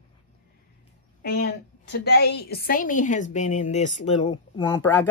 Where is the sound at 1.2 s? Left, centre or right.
Left.